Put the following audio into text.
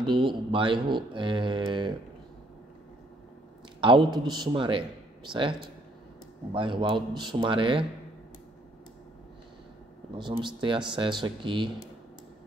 O bairro Alto do Sumaré, certo? O bairro Alto do Sumaré. Nós vamos ter acesso aqui.